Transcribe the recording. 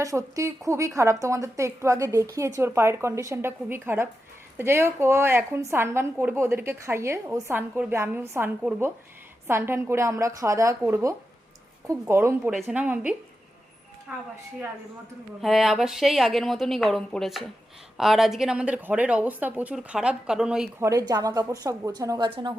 সত্যি খুবই খারাপ, তোমাদের তো একটু আগে দেখিয়েছি ওর পায়ের কন্ডিশনটা খুবই খারাপ। তো যাই হোক, ও এখন স্নান করবো, ওদেরকে খাইয়ে ও স্নান করবে, আমিও স্নান করবো। স্নান টান করে আমরা খাওয়া দাওয়া করবো। খুব গরম পড়েছে না মাম্পি? আবার সেই আগের মতন গরম। হ্যাঁ, আবার সেই আগের মতনই গরম পড়েছে। আর আজকের আমাদের ঘরের অবস্থা প্রচুর খারাপ, কারণ ওই ঘরের জামা কাপড় সব গোছানো গাছানো।